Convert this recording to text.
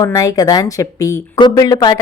ఉన్నాయి కదా అని చెప్పి గొబ్బిళ్ళు పాట.